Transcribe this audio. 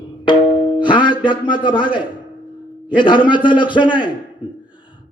हा अध्यात्माचा भाग आहे, हे धर्माचं लक्षण आहे.